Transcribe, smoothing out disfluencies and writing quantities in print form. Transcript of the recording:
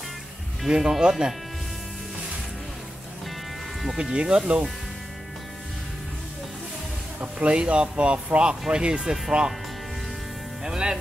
Nguyên con ếch nè. Một cái dĩa ếch luôn. A plate of frog right here, is a frog.